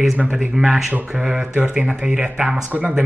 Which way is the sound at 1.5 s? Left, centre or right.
Right.